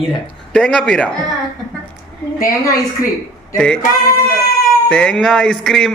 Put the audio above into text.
തേങ്ങാപ്പീര. തേങ്ങ ഐസ്ക്രീം. തേങ്ങ ഐസ്ക്രീം.